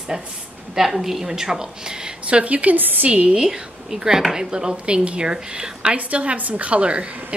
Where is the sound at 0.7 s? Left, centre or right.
Centre.